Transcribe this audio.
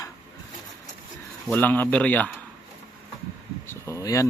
Walang aberya. So ayan.